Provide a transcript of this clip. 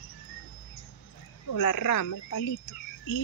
O la rama, el palito. Y